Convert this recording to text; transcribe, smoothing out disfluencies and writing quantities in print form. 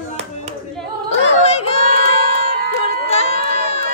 Oh my God! Kurta!